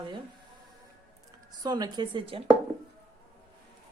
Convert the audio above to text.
Alayım. Sonra keseceğim.